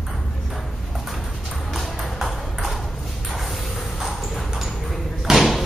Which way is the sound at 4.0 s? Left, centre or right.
Centre.